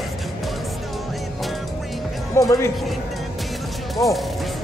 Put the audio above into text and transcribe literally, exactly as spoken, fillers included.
Come on, baby. Come on.